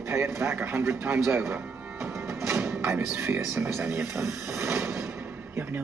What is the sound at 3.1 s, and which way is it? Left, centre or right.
Speech, centre.